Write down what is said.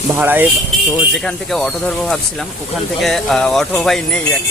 ভাড়ায়। তো যেখান থেকে অটো ধরবো ভাবছিলাম, ওখান থেকে অটো ভাই নেই।